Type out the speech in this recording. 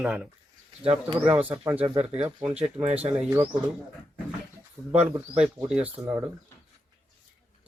జాబితాపూర్ గ్రామ సర్పంచ్ అభ్యర్థిగా పోనిశెట్టి మహేష్ అనే యువకుడు ఫుట్బాల్ గుర్తుపై పోటీ చేస్తున్నాడు.